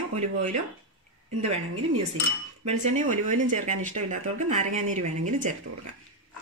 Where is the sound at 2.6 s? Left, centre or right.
Right.